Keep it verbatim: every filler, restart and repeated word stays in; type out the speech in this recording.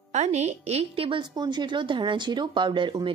અને એક table spoon જેટલો ધાણા જીરું પાવડર ઉમેરી.